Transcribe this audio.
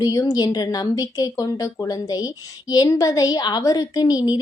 முடியும் என்ற நம்பிக்கை கொண்ட குழந்தை என்பதை அவருக்கு நீ.